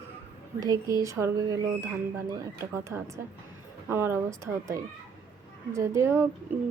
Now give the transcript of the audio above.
ঢেকি স্বর্গে গেলেও ধান বানে, একটা কথা আছে। আমার অবস্থাও তাই। যদিও।